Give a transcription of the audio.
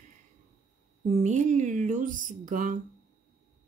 Мелюзга.